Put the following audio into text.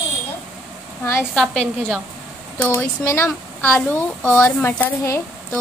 हाँ, इसका पहन के जाओ। तो इसमें ना आलू और मटर है। तो।